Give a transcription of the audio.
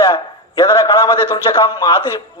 येणाऱ्या काळामध्ये तुमचे काम अतिशय.